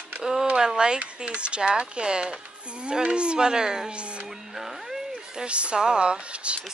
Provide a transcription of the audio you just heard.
Ooh, I like these jackets. Or these sweaters. Ooh, nice. They're soft.